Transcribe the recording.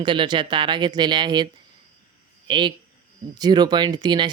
कलरच्या तारा घेतलेल्या आहेत. एक 0.3.